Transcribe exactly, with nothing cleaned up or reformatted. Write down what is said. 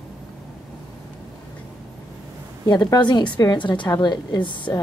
Yeah, the browsing experience on a tablet is uh,